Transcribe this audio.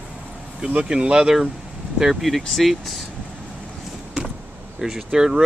Good looking leather therapeutic seats. There's your third row.